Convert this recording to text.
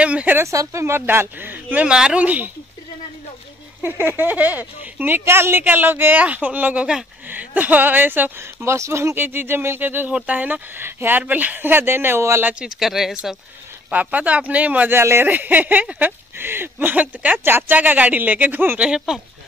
मेरे सर पे मत डाल, मैं मारूंगी। निकाल निकाल हो गया उन लोगों का। तो ये सब बचपन की चीजें मिलके जो होता है ना, हेयर पे लगा देना, वो वाला चीज कर रहे हैं सब। पापा तो अपने ही मजा ले रहे हैं, का चाचा का गाड़ी लेके घूम रहे हैं पापा।